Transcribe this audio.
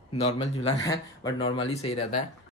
Normal झुलाना है, but normally सही रहता है।